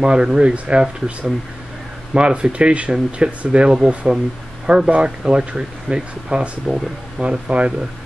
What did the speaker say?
Modern rigs after some modification. Kits available from Harbach Electric makes it possible to modify the